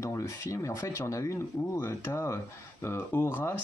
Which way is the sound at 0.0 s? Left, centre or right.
Left.